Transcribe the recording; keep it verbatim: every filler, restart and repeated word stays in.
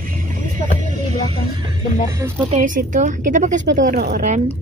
Ini sepatunya di belakang. Bentar, sepatunya di situ. Kita pakai sepatu warna oranye.